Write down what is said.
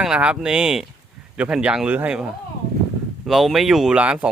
นะครับ นี่ เดี๋ยวแผ่นยางรื้อให้มา เราไม่อยู่ร้าน2